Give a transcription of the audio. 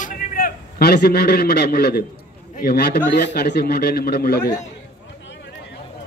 கடைசி 3 நிமிடம் உள்ளது. மாட்ட முடியாது. கடைசி 3 நிமிடம் உள்ளது.